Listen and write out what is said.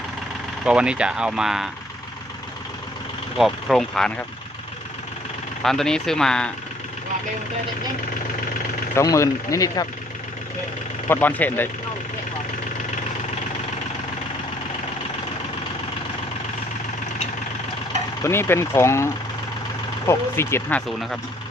ก็วันนี้จะเอามาประกอบโครงผานครับ ผานตัวนี้ซื้อมา 20,000 นิดๆครับ พอดบอลเชนเลย ตัวนี้เป็นของพวก 4750 นะครับ